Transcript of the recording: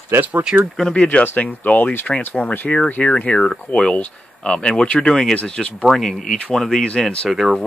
That's what you're going to be adjusting, all these transformers here, here, and here, the coils. And what you're doing is just bringing each one of these in so they're